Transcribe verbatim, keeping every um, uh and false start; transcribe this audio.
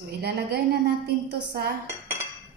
So, ilalagay na natin to sa